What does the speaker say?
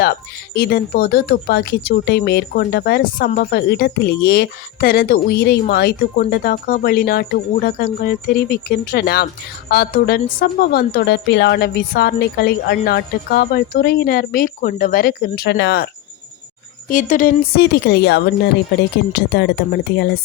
இதன்போது துப்பாக்கிச் சூட்டை மேற்கொண்டவர் சம்பவ இடத்திலேயே தனது உயிரை மாய்த்து கொண்டதாக வெளிநாட்டு ஊடகங்கள் தெரிவிக்கின்றன. அத்துடன் சம்பவம் தொடர்பிலான விசாரணைகளை அந்நாட்டு காவல்துறையினர் மேற்கொண்டு வருகின்றனர். இத்துடன் செய்திகள் யாவும் நிறைவடைகின்றது. அடுத்த மணித்தியால.